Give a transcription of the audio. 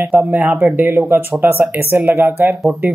तब मैं यहाँ पे डे लो का छोटा सा एसएल लगाकर 40